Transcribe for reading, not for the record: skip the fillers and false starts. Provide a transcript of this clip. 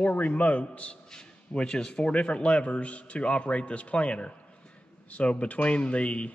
Remotes, which is four different levers to operate this planter. So between the